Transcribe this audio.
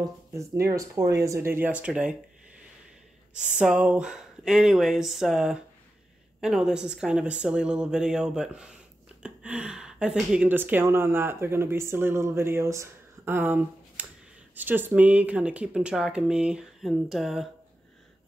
As near as poorly as I did yesterday. So anyways, I know this is kind of a silly little video, but I think you can just count on that. They're going to be silly little videos. It's just me kind of keeping track of me, and